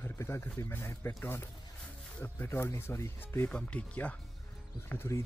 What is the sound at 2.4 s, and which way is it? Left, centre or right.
Speech, left.